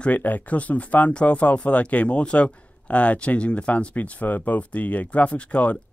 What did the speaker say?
Create a custom fan profile for that game also, changing the fan speeds for both the graphics card